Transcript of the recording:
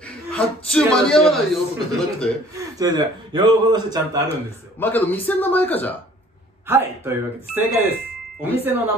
発注間に合わないよとかじゃなくて。違う違う、用語としてちゃんとあるんですよ。まあけど店の名前かじゃあ。はい、というわけで正解です。お店の名